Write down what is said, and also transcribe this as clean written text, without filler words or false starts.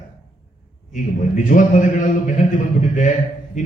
ಈಗ ನಿಜವಾದ ಮದುವೆಗಳಲ್ಲೂ ಮೆಹಂದಿ ಬಂದ್ಬಿಟ್ಟಿದೆ.